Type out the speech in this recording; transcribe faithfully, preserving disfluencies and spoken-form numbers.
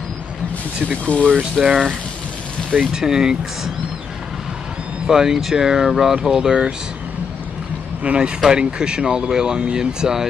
You can see the coolers there, bait tanks, fighting chair, rod holders, and a nice fighting cushion all the way along the inside.